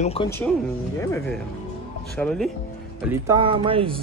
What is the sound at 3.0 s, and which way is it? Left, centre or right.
Speech, centre.